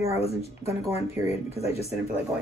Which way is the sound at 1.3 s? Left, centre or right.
Centre.